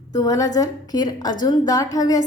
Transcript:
तुम्हाला जर खीर अजून दाट हवी.